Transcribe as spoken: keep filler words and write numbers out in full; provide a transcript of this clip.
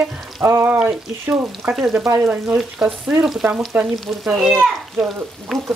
А, еще в котлеты добавила немножечко сыра, потому что они будут, э, грудка.